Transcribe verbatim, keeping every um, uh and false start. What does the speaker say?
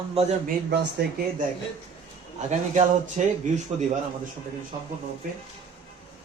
বাজার main branch থেকে দেখেন, আগামীকাল হচ্ছে বৃহস্পতিবার, আমাদের শপটা কিন্তু সম্পূর্ণ ওপেন।